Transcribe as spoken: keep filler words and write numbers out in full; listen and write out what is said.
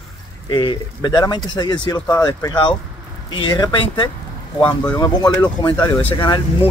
Eh, verdaderamente ese día el cielo estaba despejado y de repente, cuando yo me pongo a leer los comentarios de ese canal,